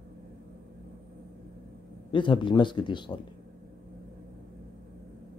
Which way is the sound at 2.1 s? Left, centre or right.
Centre.